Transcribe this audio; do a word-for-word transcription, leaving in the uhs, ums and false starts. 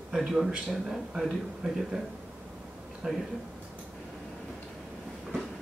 I do understand that. I do. I get that. I get it.